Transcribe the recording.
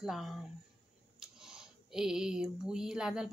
La e bouyi ladan l.